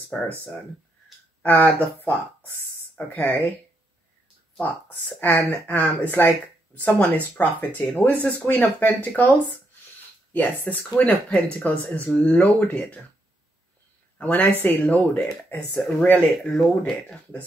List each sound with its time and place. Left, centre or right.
0.1 s speech: centre
1.4 s speech: left
3.1 s speech: left
5.2 s speech: left
14.1 s speech: left
15.1 s speech: centre
16.0 s speech: centre